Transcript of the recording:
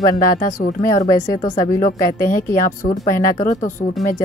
बन रहा था सूट में। और वैसे तो सभी लोग कहते हैं कि आप सूट पहना करो तो सूट में।